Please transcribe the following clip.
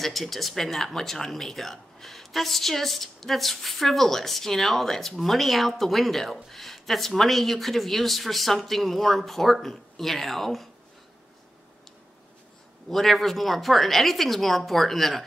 Hesitant to spend that much on makeup. That's frivolous, you know? That's money out the window. That's money you could have used for something more important, you know? Whatever's more important. Anything's more important than a